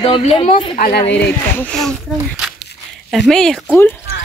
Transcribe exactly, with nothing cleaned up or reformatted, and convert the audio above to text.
Doblemos a la derecha. Las medias cool.